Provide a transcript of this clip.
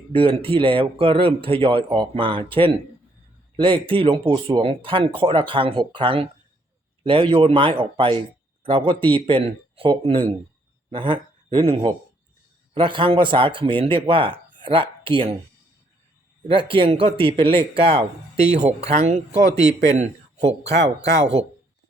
เดือนที่แล้วก็เริ่มทยอยออกมา เช่น เลขที่หลวงปู่สวงท่านเคาะระฆัง6ครั้ง แล้วโยนไม้ออกไป เราก็ตีเป็น61นะฮะหรือ16ระฆังภาษาเขมรเรียกว่าระเกียง ระเกียงก็ตีเป็นเลข9ตี6ครั้งก็ตีเป็น6996